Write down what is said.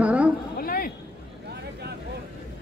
18।